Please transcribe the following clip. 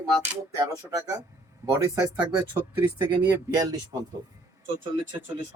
মাত্র 1300 টাকা। Body size থাকবে 36 থেকে নিয়ে 42 পর্যন্ত, 44 46।